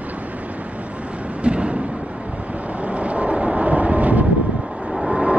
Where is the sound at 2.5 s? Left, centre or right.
Right.